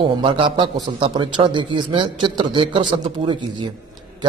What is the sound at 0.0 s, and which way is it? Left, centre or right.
A man's voice, centre.